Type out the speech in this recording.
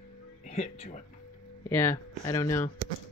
hit to it. Yeah, I don't know.